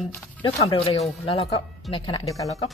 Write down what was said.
ด้วยความเร็วๆ แล้วเราก็ในขณะเดียวกันเราก็